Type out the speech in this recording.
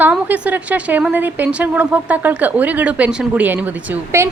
സാമൂഹ്യ സുരക്ഷാ ക്ഷേമനിധി പെൻഷൻ ഗുണഭോക്താക്കൾക്ക് ഒരു ഗഡു പെൻഷൻ കൂടി അനുവദിച്ചു.